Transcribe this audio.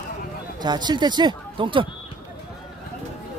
자, 7대7 동점.